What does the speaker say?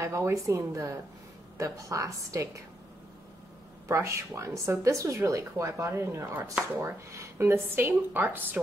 I've always seen the plastic brush one. So this was really cool. I bought it in an art store. And the same art store.